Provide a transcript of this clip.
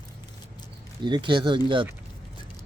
이렇게 해서 이제.